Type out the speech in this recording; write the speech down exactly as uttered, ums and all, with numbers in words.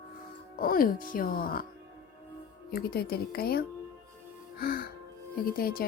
어, 이거 귀여워. 여기도 해드릴까요? 여기도 해줘요.